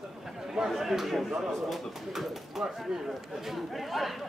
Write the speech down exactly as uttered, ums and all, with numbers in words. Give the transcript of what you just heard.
Макс выиграл. Макс выиграл.